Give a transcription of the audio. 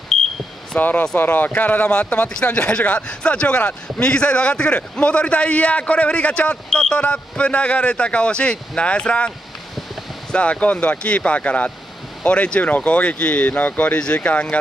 そろそろ体も温まってきたんじゃないでしょうか。さあ中央から右サイド上がってくる、戻りたい。いやこれフリーがちょっとトラップ流れたか惜しい。ナイスラン。さあ今度はキーパーからオレンジチームの攻撃、残り時間が。